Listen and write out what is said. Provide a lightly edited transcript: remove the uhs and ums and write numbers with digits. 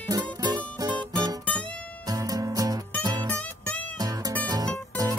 (no speech)